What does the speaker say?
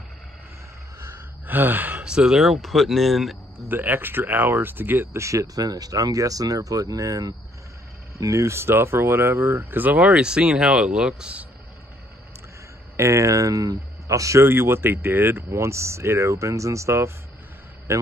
So they're putting in the extra hours to get the shit finished. I'm guessing they're putting in new stuff or whatever, because I've already seen how it looks, and I'll show you what they did once it opens and stuff. And